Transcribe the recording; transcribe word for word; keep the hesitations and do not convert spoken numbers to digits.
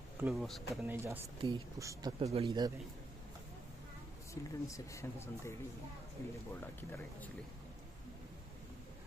ಮಕ್ಕಳಿಗೋಸ್ಕರನೇ ಜಾಸ್ತಿ ಪುಸ್ತಕಗಳಿದ್ದಾವೆ. Children sections ಅಂತೇಳಿ ಇಲ್ಲಿ ಬೋರ್ಡ್ ಹಾಕಿದ್ದಾರೆ ಆ್ಯಕ್ಚುಲಿ.